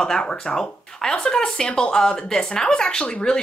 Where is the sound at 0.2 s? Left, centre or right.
Left.